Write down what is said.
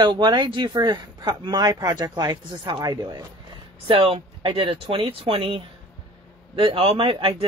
So what I do for my project life, this is how I do it. So I did a 2020, I did.